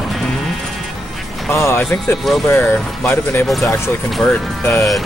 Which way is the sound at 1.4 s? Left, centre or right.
Left.